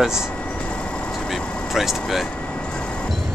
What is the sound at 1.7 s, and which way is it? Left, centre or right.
Speech, centre.